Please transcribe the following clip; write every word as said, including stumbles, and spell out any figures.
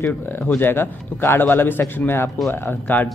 हो जाएगा। तो कार्ड वाला भी सेक्शन में आपको कार्ड।